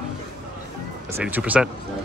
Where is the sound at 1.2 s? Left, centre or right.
Centre.